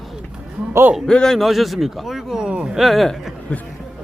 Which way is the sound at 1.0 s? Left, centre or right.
Centre.